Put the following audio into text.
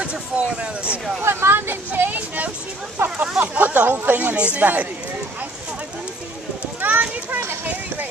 Birds are falling out of the sky. What, Mom didn't change? No, she looked at her. Put the whole thing in his mouth. Mom, you're kind of hairy right.